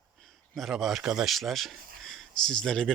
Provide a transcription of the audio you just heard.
Merhaba arkadaşlar. Sizlere bir